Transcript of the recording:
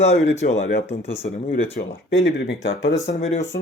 Üretiyorlar. Yaptığın tasarımı üretiyorlar. Belli bir miktar parasını veriyorsun.